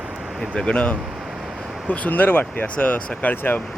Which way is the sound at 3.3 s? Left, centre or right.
Left.